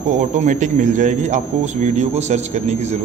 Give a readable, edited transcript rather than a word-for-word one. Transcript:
Automatic मिल जाएगी, आपको उस वीडियो को सर्च करने की ज़रूरत।